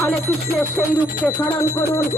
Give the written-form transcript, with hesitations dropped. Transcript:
তাহলে কৃষ্ণের সেই রূপকে স্মরণ করুন।